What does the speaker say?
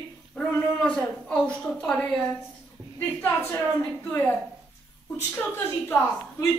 Rovnou na zem. A už to tady je. Diktát se nám diktuje. Učitelka říká, klid.